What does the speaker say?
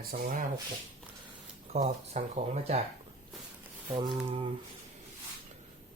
2566 ก็สั่งของมาจาก